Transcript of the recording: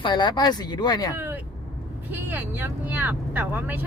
ใส่ร้ายป้ายสีด้วยเนี่ย คือ พี่อย่างเงียบๆแต่ว่าไม่ใช่